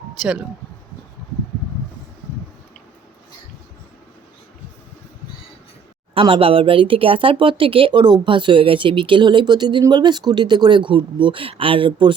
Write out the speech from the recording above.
চলো। আমার বাবার বাড়ি থেকে আসার পর থেকে ওর অভ্যাস হয়ে গেছে, বিকেল হলেই প্রতিদিন বলবে স্কুটিতে করে ঘুরবো। আর পরশু।